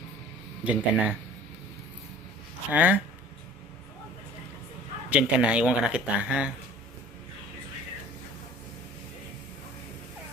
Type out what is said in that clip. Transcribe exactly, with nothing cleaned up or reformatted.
Diyan ka na. Ha? Diyan ka na, iwan ka na kita, ha?